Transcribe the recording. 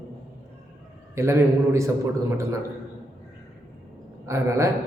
எல்லாமே உங்களுடைய சப்போர்ட்டுக்கு மட்டும்தான். அதனால்.